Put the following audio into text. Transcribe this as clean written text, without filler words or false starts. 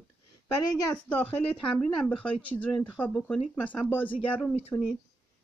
ولی اگه از داخل تمرینم بخواید چیز رو انتخاب بکنید، مثلا بازیگر رو می‌تونید.